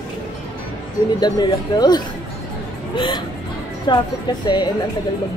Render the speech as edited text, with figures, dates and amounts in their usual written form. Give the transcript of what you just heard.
We need a miracle. Traffic kasi and ang tagal mag